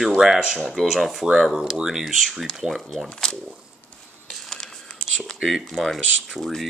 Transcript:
Irrational, it goes on forever. We're going to use 3.14. So 8 minus 3.